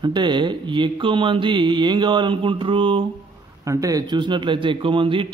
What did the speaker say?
అంటే ఎక్కువ మంది ఏం కావాలనుకుంటారు అంటే చూసినట్లయితే ఎక్కువ మంది.